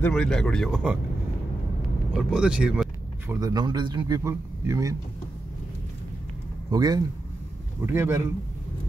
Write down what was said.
जिधर मर्जी लै उठ जाओ। और बहुत अच्छी for the non resident people, you mean. हो गया, उठ गया बैरल।